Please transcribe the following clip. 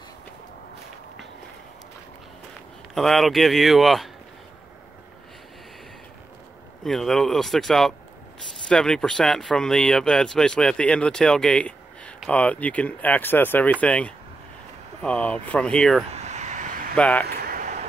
Now that'll give you, you know, that'll sticks out 70% from the bed. It's basically at the end of the tailgate. You can access everything from here back.